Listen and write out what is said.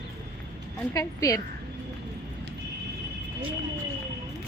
आणि काय पेर.